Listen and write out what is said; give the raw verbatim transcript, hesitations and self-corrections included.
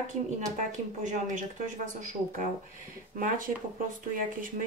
Takim i na takim poziomie, że ktoś Was oszukał. Macie po prostu jakieś myśli.